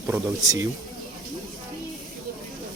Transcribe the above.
Продавців.